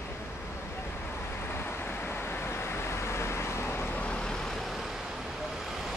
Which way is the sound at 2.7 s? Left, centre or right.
Left.